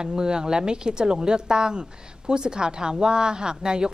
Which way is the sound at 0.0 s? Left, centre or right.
Right.